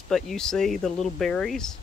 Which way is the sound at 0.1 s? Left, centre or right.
Centre.